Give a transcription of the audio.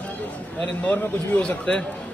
यार इंदौर में कुछ भी हो सकता है।